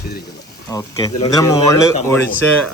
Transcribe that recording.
Okay, ഇതിന് മുകളിൽ ഒഴിച്ച്.